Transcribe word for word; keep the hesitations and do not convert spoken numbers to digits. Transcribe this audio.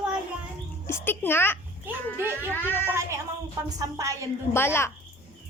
Yan. Stick nga. Hindi, yung kinukuha ni amang pangsampayan doon. Bala.